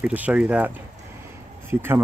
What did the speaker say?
To show you that if you come.